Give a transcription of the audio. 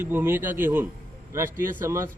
भूमिका घेऊन राष्ट्रीय समाज.